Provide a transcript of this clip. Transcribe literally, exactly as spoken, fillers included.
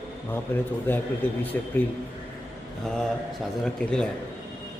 महापालिका चौदा एप्रिल ते वीस एप्रिल हा साजरा केलेला आहे.